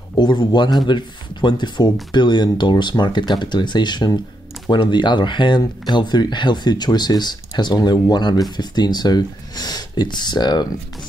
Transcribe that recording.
Over $124 billion market capitalization, when on the other hand, Healthier Choices has only 115, so it's